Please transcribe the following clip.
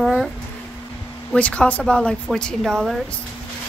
Which costs about like $14.